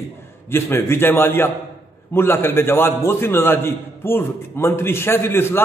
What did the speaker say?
जिसमें विजय माल्या, मुल्ला कल्बे जवाद, मोहसिन रजा जी, पूर्व मंत्री शहजिल इस्लाम।